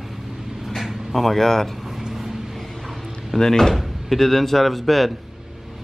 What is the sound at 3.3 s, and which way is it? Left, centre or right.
Speech, centre.